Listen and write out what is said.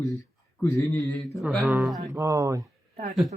Kuzyni. To, Oj. Tak, to.